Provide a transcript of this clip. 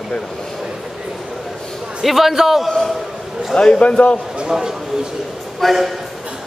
1分钟，还有1分钟。